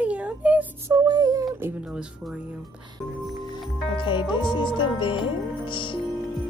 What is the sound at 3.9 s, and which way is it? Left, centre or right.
Music, centre.